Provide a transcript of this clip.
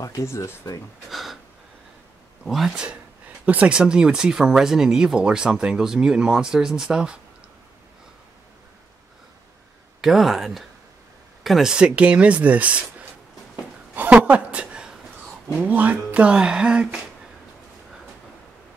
Fuck is this thing? What? Looks like something you would see from Resident Evil or something. Those mutant monsters and stuff. God. What kind of sick game is this? What? What the heck?